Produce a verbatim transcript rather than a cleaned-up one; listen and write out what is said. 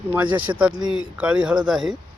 माझ्या शेतातली काळी हळद आहे.